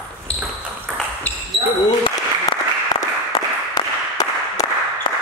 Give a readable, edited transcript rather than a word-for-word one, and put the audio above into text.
Gut.